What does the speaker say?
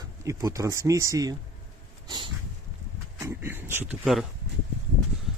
І по трансмісії. Що тепер